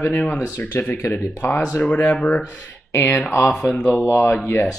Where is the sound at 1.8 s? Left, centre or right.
Left.